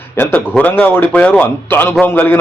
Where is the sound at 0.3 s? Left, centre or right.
Centre.